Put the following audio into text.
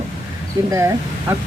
இந்த.